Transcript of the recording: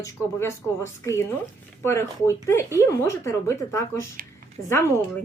Обов'язково скину. Переходьте і можете робити також замовлення.